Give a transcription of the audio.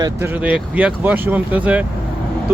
ТЖД, як вашим МТЗ.